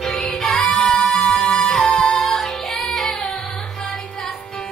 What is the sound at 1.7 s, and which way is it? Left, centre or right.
Music, left.